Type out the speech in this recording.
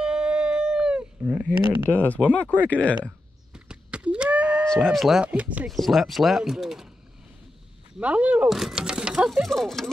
Right here it does. Where my cricket at? Yeah. Slap, slap. Slap, slap. My little.